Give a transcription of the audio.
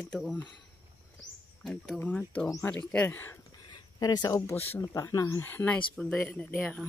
Ito. Ito, ito, hari ka. Kare sa ubos unta na nice pud ba diha.